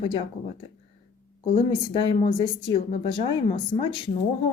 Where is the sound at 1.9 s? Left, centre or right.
Left.